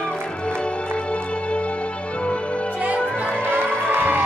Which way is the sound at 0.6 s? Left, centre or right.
Left.